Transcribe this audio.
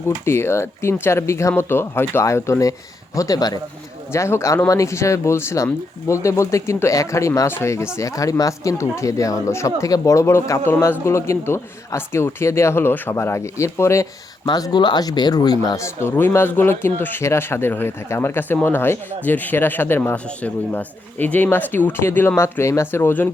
পুকুরটি 3-4 বিঘা মতো হয়তো আয়তনে হতে পারে। যাই হোক, আনুমানিক হিসাবে বলছিলাম, বলতে বলতে কিন্তু এক হাঁড়ি মাছ হয়ে গেছে। এক হাঁড়ি মাছ কিন্তু উঠিয়ে দেওয়া হলো। সব থেকে বড় বড় কাতল মাছগুলো কিন্তু আজকে উঠিয়ে দেওয়া হলো সবার আগে। এরপরে মাছগুলো আসবে রুই মাছ। তো রুই মাছগুলো কিন্তু সেরা স্বাদের হয়ে থাকে। আমার কাছে মনে হয় যে সেরা স্বাদের মাছ হচ্ছে রুই মাছ। এই যেই মাছটি উঠিয়ে দিল মাত্র, এই মাছের ওজন।